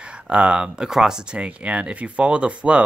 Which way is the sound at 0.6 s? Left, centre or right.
Centre.